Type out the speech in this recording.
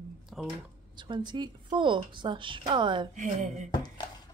Oh, 24/5.